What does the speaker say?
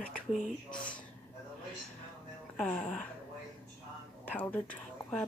Tweets, powdered.